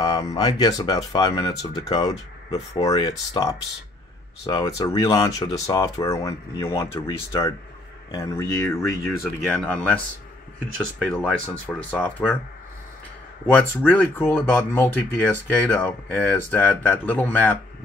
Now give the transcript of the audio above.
I guess about 5 minutes of the code before it stops. So it's a relaunch of the software when you want to restart and reuse it again, unless you just pay the license for the software. What's really cool about MultiPSK though is that that little map